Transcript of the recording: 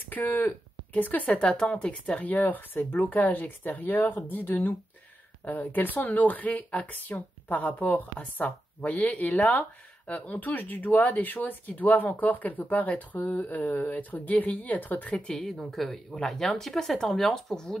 Qu'est-ce que cette attente extérieure, ces blocages extérieurs dit de nous? Quelles sont nos réactions par rapport à ça? Vous voyez? Et là, on touche du doigt des choses qui doivent encore quelque part être guéries, être traitées. Donc voilà, il y a un petit peu cette ambiance pour vous.